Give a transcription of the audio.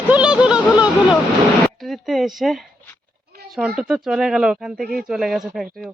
ধুলো ধুলো ধুলো ধুলো। ফ্যাক্টরিতে এসে সন্টু তো চলে গেল, ওখান থেকেই চলে গেছে ফ্যাক্টরি।